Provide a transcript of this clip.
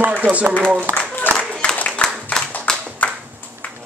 Marcos, everyone.